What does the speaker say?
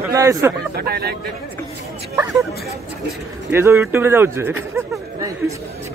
Nice. ଏ ସବୁ ୟୁଟ୍ୟୁବରେ ଯାଉଛି।